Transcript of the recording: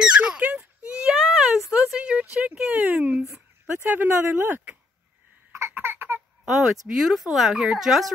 Your chickens? Yes, those are your chickens. Let's have another look. Oh, it's beautiful out here. It just